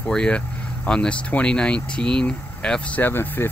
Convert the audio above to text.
For you on this 2019 F-750.